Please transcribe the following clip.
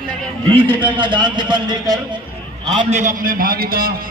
20 रुपए का दान कूपन लेकर आप लोग अपने भाग्य का।